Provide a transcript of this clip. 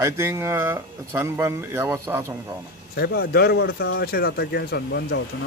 I think sunburn ह्या वर्सा आसूंक फावना. साहेब, दर वर्सा अशें जाता की सनबर्न जावचो ना.